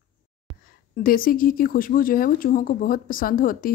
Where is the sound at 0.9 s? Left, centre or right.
Left.